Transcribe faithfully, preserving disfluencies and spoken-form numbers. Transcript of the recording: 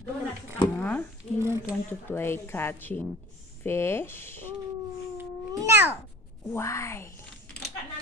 Huh? You don't want to play catching fish? No. Why?